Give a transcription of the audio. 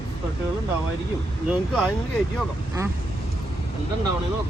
തട്ടുകൾ ഉണ്ടാവായിരിക്കും. നിങ്ങൾക്ക് ആദ്യം കയറ്റി നോക്കാം. എന്തുണ്ടാവണേ നോക്കാം.